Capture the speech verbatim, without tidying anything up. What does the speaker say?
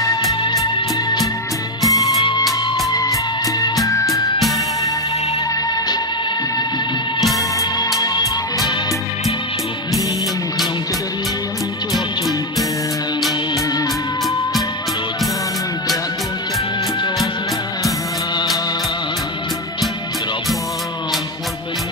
ជួបភ្លាមក្នុងចិត្តរៀមជាប់ជំពាំងដូចមន្តត្រាក់ដួងចិត្តចងស្នេហាច្របល់ពលពេញ។